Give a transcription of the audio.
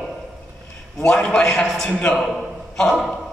Why do I have to know? Huh?